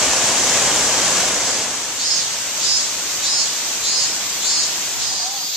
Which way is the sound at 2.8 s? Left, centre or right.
Centre.